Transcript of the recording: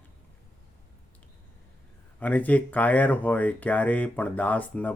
અને જે કાયર હોય ક્યારેય પણ દાસ ન.